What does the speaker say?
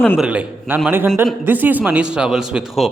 நண்பர்களே, நான் Manikandan. This is Mani's travels with hope.